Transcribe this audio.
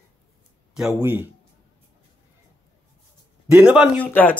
their way. They never knew that.